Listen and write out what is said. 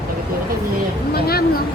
มันมางามเนาะ